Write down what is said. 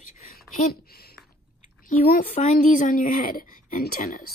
Hint, you won't find these on your head antennas.